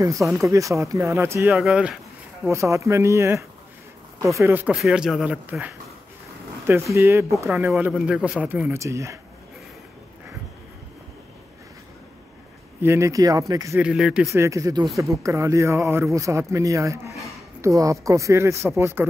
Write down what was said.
इंसान को भी साथ में आना चाहिए। अगर वो साथ में नहीं है तो फिर उसका फेयर ज़्यादा लगता है, तो इसलिए बुक कराने वाले बंदे को साथ में होना चाहिए। ये नहीं कि आपने किसी रिलेटिव से या किसी दोस्त से बुक करा लिया और वो साथ में नहीं आए तो आपको फिर सपोज़ करो।